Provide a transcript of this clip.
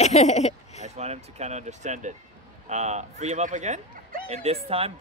I just want him to kind of understand it. Free him up again, and this time